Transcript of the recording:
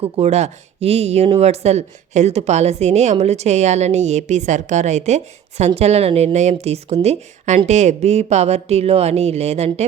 కూడా ఈ universal health పాలసీని అమలు చేయాలని ఏపీ సర్కార్ అయితే సంచలన నిర్ణయం తీసుకుంది. అంటే బి పావర్టీలో అని లేదంటే.